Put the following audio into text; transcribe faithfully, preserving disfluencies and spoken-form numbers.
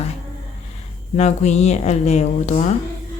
နောက်ခွင်ရဲ့အလယ်ကိုသွား။